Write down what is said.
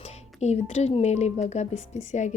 ಇದ್ರ ಮೇಲೆ ಇವಾಗ ಬಿಸಿ ಬಿಸಿಯಾಗಿ.